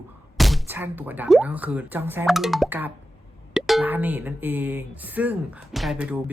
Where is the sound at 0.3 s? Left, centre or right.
Centre.